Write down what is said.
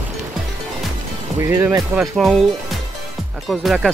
Obligé de mettre vachement haut à cause de la casse.